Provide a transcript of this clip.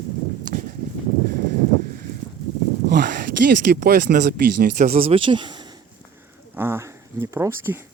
Ой, київський поїзд не запізнюється зазвичай, а дніпровський.